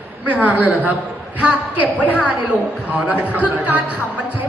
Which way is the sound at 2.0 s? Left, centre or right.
Right.